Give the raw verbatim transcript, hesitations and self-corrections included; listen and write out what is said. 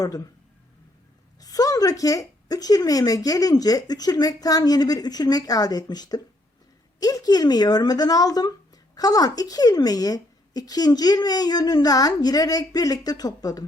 Ördüm. Sonraki üç ilmeğime gelince üç ilmekten yeni bir üç ilmek elde etmiştim. İlk ilmeği örmeden aldım. Kalan iki ilmeği ikinci ilmeğin yönünden girerek birlikte topladım.